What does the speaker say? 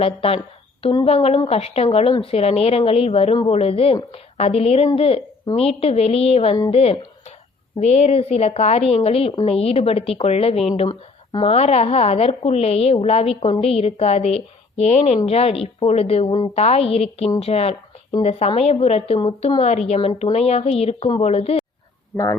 போலத்தான். துன்பங்களும் கஷ்டங்களும் சில நேரங்களில் வரும்பொழுது அதிலிருந்து மீட்டு வெளியே வந்து வேறு சில காரியங்களில் உன்னை ஈடுபடுத்தி கொள்ள வேண்டும். மாறாக அதற்குள்ளேயே உலாவிக் கொண்டு இருக்காதே. ஏனென்றால் இப்பொழுது உன் தாய் இருக்கின்றாள். இந்த சமயபுரத்து முத்துமாரியம்மன் துணையாக இருக்கும் பொழுது நான்.